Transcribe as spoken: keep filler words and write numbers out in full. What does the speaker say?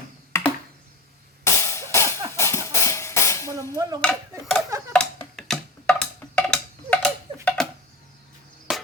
มันละม้วนลงไป